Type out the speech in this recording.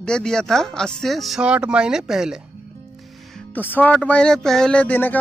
दे दिया था आज से 108 महीने पहले। तो 108 महीने पहले देने का।